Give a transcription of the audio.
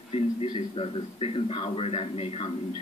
Since this is the second power that may come into.